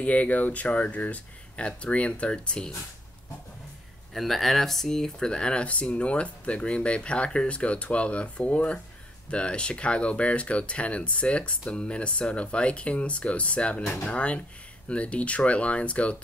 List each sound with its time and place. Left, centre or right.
0.0 s speech: left
4.1 s speech: centre; by 16.2 s left